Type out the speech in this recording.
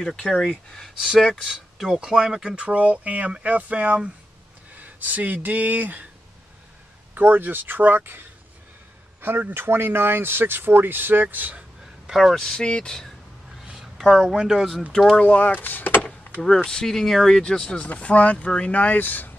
To carry six, dual climate control, AM, FM, CD, gorgeous truck, 129,646, power seat, power windows and door locks, the rear seating area just as the front, very nice.